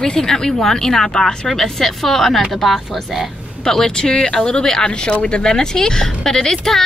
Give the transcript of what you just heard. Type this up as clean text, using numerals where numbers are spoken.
Everything that we want in our bathroom, except for, oh no, the bath was there. But we're a little bit unsure with the vanity. But it is done.